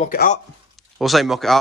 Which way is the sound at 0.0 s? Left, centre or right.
Left.